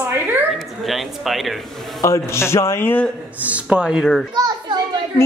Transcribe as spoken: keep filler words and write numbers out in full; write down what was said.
Spider? I think it's a giant spider. A giant spider.